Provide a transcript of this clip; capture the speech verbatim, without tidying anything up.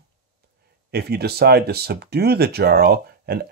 If you decide to subdue the Jarl and